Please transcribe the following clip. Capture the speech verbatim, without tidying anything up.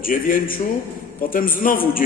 Dziewięciu, potem znowu.